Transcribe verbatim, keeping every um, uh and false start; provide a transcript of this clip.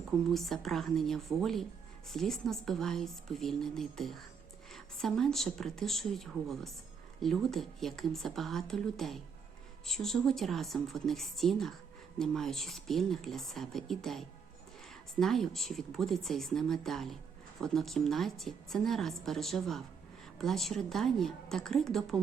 Комусь за прагнення волі злісно збивають сповільнений дих. Все менше притишують голос люди, яким забагато людей, що живуть разом в одних стінах, не маючи спільних для себе ідей. Знаю, що відбудеться із ними далі. В однокімнаті це не раз переживав. Плач, ридання та крик допомоги.